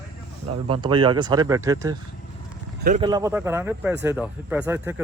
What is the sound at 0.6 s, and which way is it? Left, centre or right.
Speech, centre.